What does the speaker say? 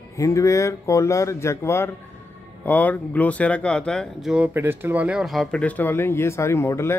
Hindware, collar, Jaquar और ग्लोसेरा का आता है, जो पेडेस्टल वाले और हाफ पेडेस्टल वाले हैं। ये सारी मॉडल है।